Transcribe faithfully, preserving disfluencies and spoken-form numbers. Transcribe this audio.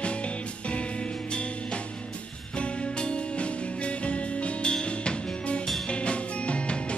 (no speech)